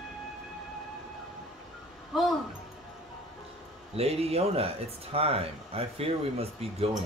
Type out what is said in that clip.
Oh. Lady Yona, it's time. I fear we must be going.